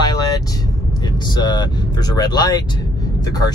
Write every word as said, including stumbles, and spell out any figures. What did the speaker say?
Pilot, it's uh, there's a red light, the car.